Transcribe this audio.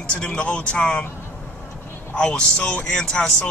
To them the whole time. I was so antisocial.